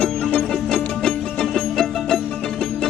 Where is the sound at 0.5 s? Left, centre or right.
Centre.